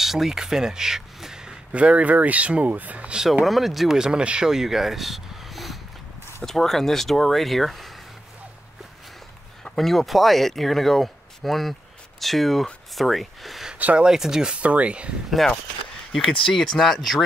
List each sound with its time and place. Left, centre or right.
0.0 s speech: centre; by 3.2 s right
3.4 s speech: centre
9.7 s speech: centre; by 15.0 s right
15.2 s speech: centre